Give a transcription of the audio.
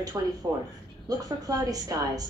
24th, look for cloudy skies.